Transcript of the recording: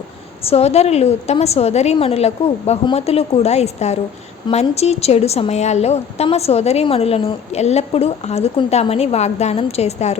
సోదరులు తమ సోదరీమణులకు బహుమతులు కూడా ఇస్తారు. మంచి చెడు సమయాల్లో తమ సోదరీమణులను ఎల్లప్పుడూ ఆదుకుంటామని వాగ్దానం చేస్తారు.